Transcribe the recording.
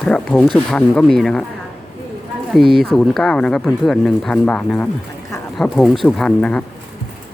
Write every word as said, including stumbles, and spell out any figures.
พระผงสุพรรณก็มีนะครับ ปีศูนย์เก้านะครับเพื่อนๆหนึ่งพันบาทนะครับ พระผงสุพรรณนะครับ